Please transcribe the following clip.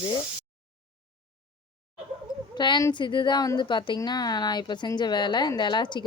Friends, இதுதான் வந்து பார்த்திங்கன்னா நான் இப்போ செஞ்ச வேலை. இந்த எலாஸ்டிக்.